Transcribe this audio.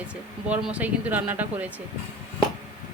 বরমশাই কিন্তু রান্নাটা করেছে।